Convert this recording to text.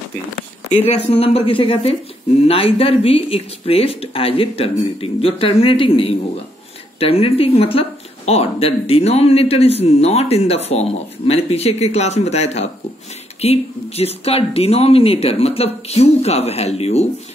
हैं। Irrational number किसे कहते हैं? Neither be expressed as a terminating, जो टर्मिनेटिंग नहीं होगा। टर्मिनेटिंग मतलब और the denominator is not in the form of, मैंने पीछे के क्लास में बताया था आपको कि जिसका डिनोमिनेटर मतलब क्यू का वैल्यू।